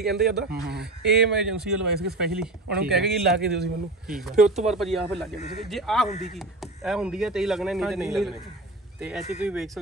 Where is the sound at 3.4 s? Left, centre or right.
Right.